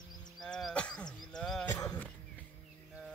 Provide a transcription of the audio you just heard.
الناس، إله.